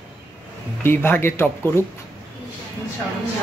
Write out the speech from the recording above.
বিভাগে টপ করুক।